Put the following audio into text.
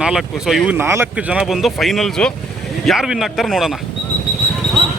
ನಾಲ್ಕು. ಸೊ ಇವು ನಾಲ್ಕು ಜನ ಬಂದು ಫೈನಲ್ಸು. ಯಾರು ವಿನ್ ಆಗ್ತಾರೆ ನೋಡೋಣ.